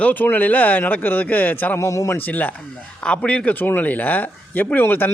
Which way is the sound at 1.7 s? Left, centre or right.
Left.